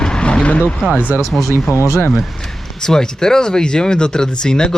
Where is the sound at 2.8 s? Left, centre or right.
Centre.